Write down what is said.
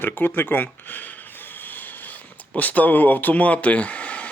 Трикутником. Поставив автомати.